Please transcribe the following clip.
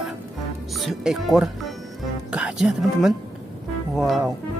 Seekor gajah teman-teman. Wow.